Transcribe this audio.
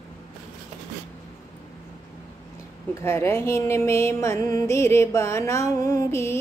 घर हिन में मंदिर बनाऊंगी।